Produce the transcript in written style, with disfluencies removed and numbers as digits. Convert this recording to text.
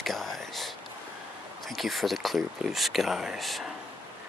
Skies. Thank you for the clear blue skies.